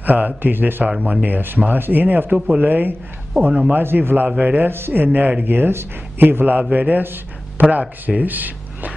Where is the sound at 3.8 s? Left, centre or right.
Right.